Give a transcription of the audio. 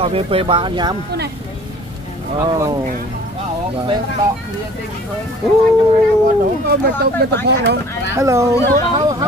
អត់មានពេលបានញ៉ាំអូ ពេលដកឃ្លាទេឃើញ អូ មិនទៅផង Hello.